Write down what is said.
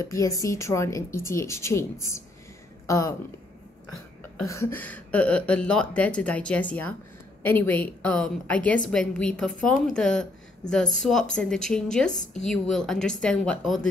BSCTron and ETH chains. A lot there to digest, yeah. Anyway, I guess when we perform the swaps and the changes, you will understand what all